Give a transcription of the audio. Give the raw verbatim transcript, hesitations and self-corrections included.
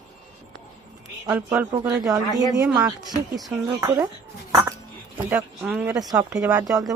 অল্প অল্প করে জল দিয়ে দিয়ে মাখছি কি সুন্দর করে। এটা এটা সফট হয়ে যাবে, আর জল দেবো।